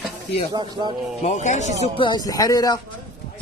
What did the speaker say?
Hier. Marokkanische Suppe heißt Harira.